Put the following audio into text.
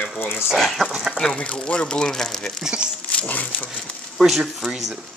No, make a water balloon out of it. We should freeze it.